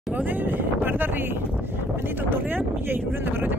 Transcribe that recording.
Gaude, Bardarri mendi tontorrean, 1350.